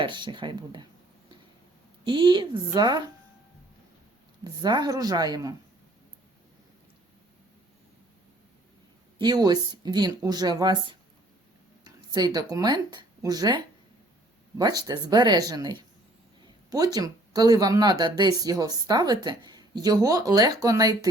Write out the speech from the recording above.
Перший хай буде. І загружаємо. І ось він уже у вас, цей документ, уже, бачите, збережений. Потім, коли вам треба десь його вставити, його легко знайти.